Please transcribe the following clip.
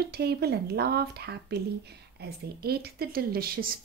Table and laughed happily as they ate the delicious.